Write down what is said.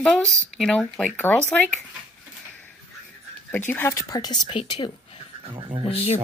Rainbows, you know, like girls like. But you have to participate too. I don't know. This is your